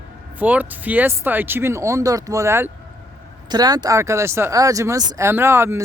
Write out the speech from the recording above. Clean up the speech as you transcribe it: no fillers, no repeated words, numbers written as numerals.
Ford Fiesta 2014 model Trend arkadaşlar aracımız Emre abimiz.